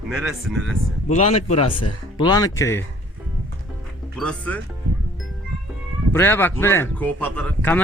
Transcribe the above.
Neresi neresi? Bulanık burası. Bulanık köyü. Burası Buraya bak Bülent. Kooperatif.